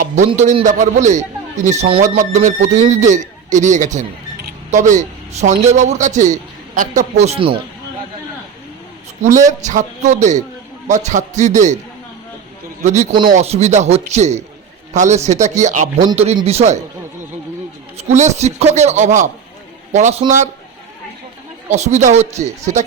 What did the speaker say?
আভ্যন্তরীণ ব্যাপার বলে তিনি সংবাদ মাধ্যমের প্রতিনিধিদের এড়িয়ে গেছেন। তবে সঞ্জয়বাবুর কাছে একটা প্রশ্ন, স্কুলের ছাত্রদের বা ছাত্রীদের যদি কোনো অসুবিধা হচ্ছে তাহলে সেটা কি আভ্যন্তরীণ বিষয়? স্কুলের শিক্ষকের অভাব, পড়াশোনার অসুবিধা হচ্ছে, সেটা।